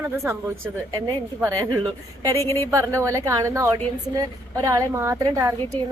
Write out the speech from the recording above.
അത് സംഭവിച്ചത് എന്നേ എനിക്ക് പറയാനുള്ളൂ. കാര്യം ഇങ്ങനെ ഈ പറഞ്ഞ പോലെ കാണുന്ന ഓഡിയൻസിന് ഒരാളെ മാത്രം ടാർഗറ്റ് ചെയ്യുന്ന.